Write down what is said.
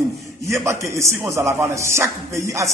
Yeba ke esika ozalaka wana, chaque pays a.